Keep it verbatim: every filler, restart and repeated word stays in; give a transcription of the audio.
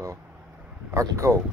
So I can cope.